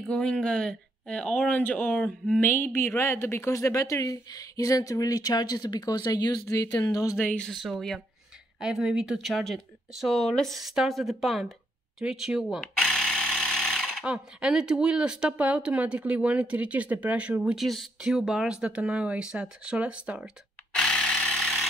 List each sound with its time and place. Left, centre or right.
0.1 s speech: centre
1.5 s a woman's voice: left
7.5 s speech: centre
8.5 s speech: centre
9.2 s speech: centre
12.0 s speech: centre
12.5 s jackhammer: centre
14.0 s speech: centre
17.4 s speech: centre
20.7 s a sound: centre
21.4 s vehicle: centre